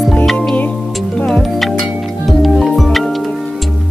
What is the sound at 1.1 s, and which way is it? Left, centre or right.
Music, centre.